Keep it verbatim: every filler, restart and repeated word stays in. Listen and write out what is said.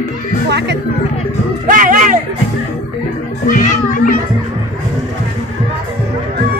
Kuaket. Hei, hei.